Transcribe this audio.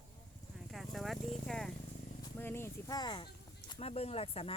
ค่ะ สวัสดีค่ะ มื้อนี้สิพามาเบิ่งลักษณะ